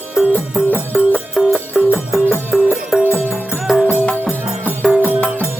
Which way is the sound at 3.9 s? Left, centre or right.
Left.